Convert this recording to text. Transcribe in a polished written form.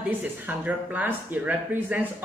This is 100 plus. It represents